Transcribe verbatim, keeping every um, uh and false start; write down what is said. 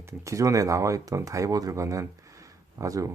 기존에 나와 있던 다이버들과는 아주.